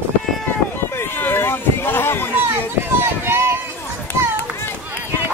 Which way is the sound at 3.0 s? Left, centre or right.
Right.